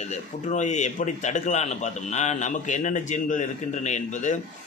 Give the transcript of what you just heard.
புற்றுநோயை எப்படி தடுக்கலாம்னு பார்த்தோம்னா, நமக்கு என்னென்ன ஜீன்கள் இருக்கின்றன என்பது.